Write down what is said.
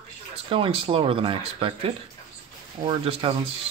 It's going slower than I expected, or it just hasn't